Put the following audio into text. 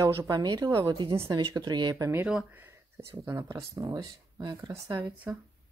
Я уже померила. Вот единственная вещь, которую я ей померила. Кстати, вот она проснулась, моя красавица.